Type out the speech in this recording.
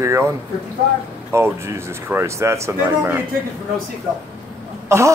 You're going? 55. Oh, Jesus Christ, that's a nightmare. They wrote me a ticket for no seatbelt.